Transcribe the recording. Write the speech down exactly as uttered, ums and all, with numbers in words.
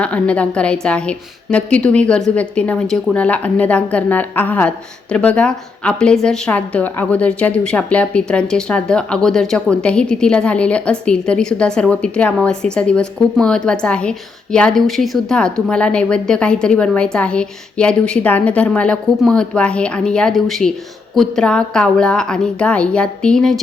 अन्नदान करायचं आहे. नक्की तुम्ही गरजू व्यक्तींना म्हणजे कुणाला अन्नदान करणार आहात तर बघा, आपले जर श्राद्ध अगोदरच्या दिवशी आपल्या पितरांचे श्राद्ध अगोदरच्या कोणत्याही तिथीला झालेले असतील तरीसुद्धा सर्व पितृ अमावास्येचा दिवस खूप महत्त्वाचा आहे. या दिवशीसुद्धा तुम्हाला नैवेद्य काहीतरी बनवायचा आहे. या दिवशी दानधर्माला खूप महत्त्व आहे आणि या दिवशी कुत्रा, कावळा आणि गाय या तीन.